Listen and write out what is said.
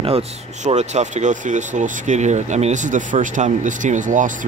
I know it's sort of tough to go through this little skid here. I mean, this is the first time this team has lost